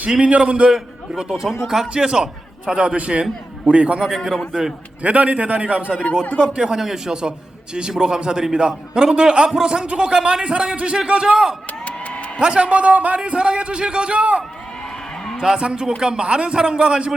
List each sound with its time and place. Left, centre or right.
0.2 s a man's voice: right
0.7 s a man's voice: centre; by 4.0 s right
5.0 s a man's voice: right